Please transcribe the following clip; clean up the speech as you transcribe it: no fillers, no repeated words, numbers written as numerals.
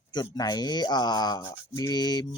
จุดไหน มี